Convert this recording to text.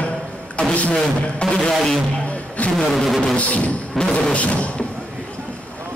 Abyśmy odegrali hymn narodowy Polski. Bardzo proszę.